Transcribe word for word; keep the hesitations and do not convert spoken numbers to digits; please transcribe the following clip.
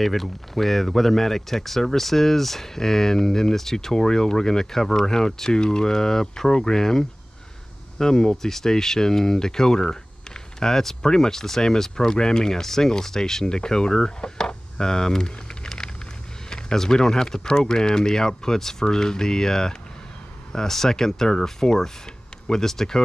David with Weathermatic Tech Services, and in this tutorial we're going to cover how to uh, program a multi-station decoder. Uh, it's pretty much the same as programming a single station decoder, um, as we don't have to program the outputs for the uh, uh, second, third, or fourth. With this decoder,